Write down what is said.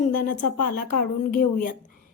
शेंगदाण्याचा पाला काढून घेऊयात.